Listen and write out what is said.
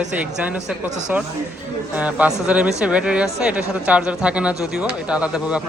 হচ্ছে এক্সাইনোসের processor, 5000 এমএএইচের battery আছে। এটার সাথে চার্জার থাকে না যদিও, এটা আলাদাভাবে আপনার।